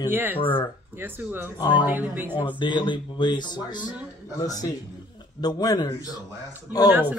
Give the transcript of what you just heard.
In prayer. Yes, we will. On a daily basis. On a daily basis. Let's see. The winners. You announcing.